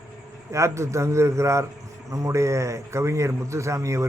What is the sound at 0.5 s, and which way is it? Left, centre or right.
A man's voice, right.